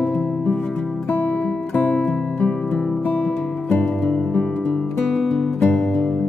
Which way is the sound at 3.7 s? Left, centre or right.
Centre.